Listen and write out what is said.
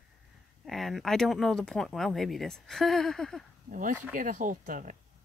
And I don't know the point. Well, maybe it is. And once you get a hold of it.